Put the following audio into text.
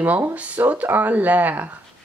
Saute en l'air.